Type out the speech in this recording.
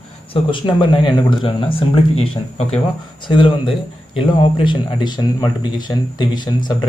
So question number 9 என்ன கொடுத்துருக்காங்கன்னா simplification. ஓகேவா? ஸோ இதில் வந்து எல்லா operation addition, multiplication, division, subtraction.